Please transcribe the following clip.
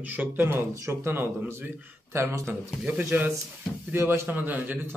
Şoktan aldığımız bir termos tanıtımı yapacağız. Videoya başlamadan önce lütfen